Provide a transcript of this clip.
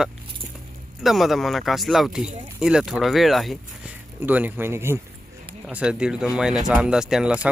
दमादमाना कास लावती. हिला थोडा वेळ आहे, 2 एक महिने घेईन. असं 1.5-2 महिन्याचा अंदाज त्यांना सांग.